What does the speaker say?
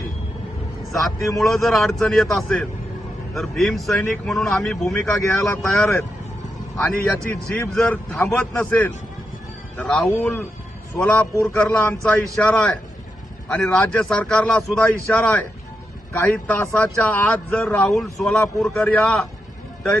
जातीमुळं जर अडचण येत असेल तर भीम सैनिक म्हणून आम्ही भूमिका घ्यायला तयार आहेत. आणि याची जीभ जर थांबत नसेल तर राहुल सोलापूरकरला आमचा इशारा आहे आणि राज्य सरकारला सुद्धा इशारा आहे, काही तासाच्या आत जर राहुल सोलापूरकर या.